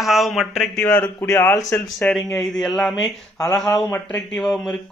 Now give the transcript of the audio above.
அழகாகவும் அட்ராக்டிவாக இருக்கக்கூடிய ஆல் செல்ஃப் சேரீங்க. இது எல்லாமே அழகாகவும் அட்ராக்டிவாகவும்.